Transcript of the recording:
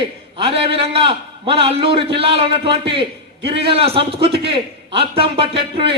అదేవిధంగా మన అల్లూరి జిల్లాలో ఉన్నటువంటి గిరిజన సంస్కృతికి అద్దం పట్టేటువంటి.